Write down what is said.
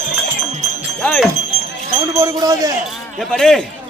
ஏய், சவுண்ட் போடக்கூடாது. எப்படி?